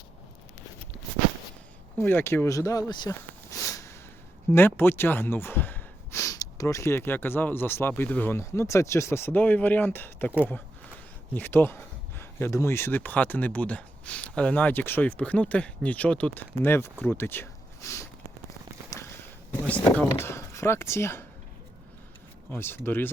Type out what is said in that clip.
Ну, як і ожидалося, не потягнув. Трошки, як я казав, за слабий двигун. Ну, це чисто садовий варіант, такого ніхто, я думаю, сюди пхати не буде. Але навіть якщо і впихнути, нічого тут не вкрутить. Ось така от фракція. Ось дорізав.